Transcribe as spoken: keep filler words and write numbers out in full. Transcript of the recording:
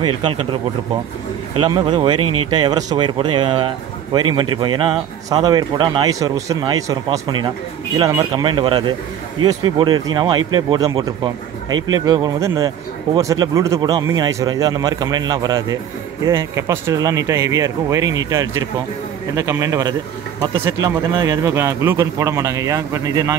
எல்கான் control போட்டிருப்போம். எல்லாமே வந்து ஒயரிங் நீட்டாக எவரெஸ்ட் ஒயர் போட்டு ஒயரிங் பண்ணிருப்போம். ஏன்னா சாதா ஒயர் போட்டால் நாய்ஸ் வரும், உசுறு நாய்ஸ் வரும் பாஸ் பண்ணினா. இதில் அந்த மாதிரி கம்ப்ளைண்ட் வராது. யூஎஸ்பி போர்டு எடுத்திங்கனாவும் ஐப்ளே போர்டு தான் போட்டிருப்போம். ஐப்ளே போர்டு போடும்போது இந்த ஒவ்வொரு செட்டில் ப்ளூடூத் போடும், அம்மிங் நாய்ஸ் வரும். இது அந்த மாதிரி கம்ப்ளைண்ட்லாம் வராது. இதே கெப்பாசிட்டர்லாம் நீட்டாக ஹெவியாக இருக்கும், ஒயரிங் நீட்டாக அடிச்சிருப்போம், எந்த கம்ப்ளைண்ட்டும் வராது. மற்ற செட்லாம் பார்த்தீங்கன்னா எதுவுமே க்ளூ கன் போட மாட்டாங்க. ஏன் இது நான்.